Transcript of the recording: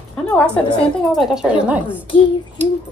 I know, I said the same thing. I was like, that shirt is nice. Give you.